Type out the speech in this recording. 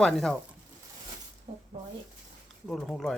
บาทนี่เท่า 600 โลละ600